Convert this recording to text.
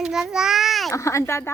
อันตราย อ๋อ อันตราย